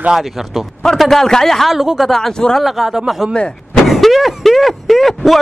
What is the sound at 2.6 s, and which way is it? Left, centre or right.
A man's voice, centre.